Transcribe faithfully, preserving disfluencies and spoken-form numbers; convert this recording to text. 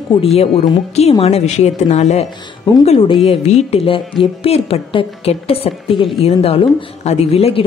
கூடிய ஒரு முக்கியமான விஷயத்தினால உங்களுடைய வீட்டில் எப்பேற்பட்ட கெட்ட சக்திகள் இருந்தாலும் அது விலகிடும்.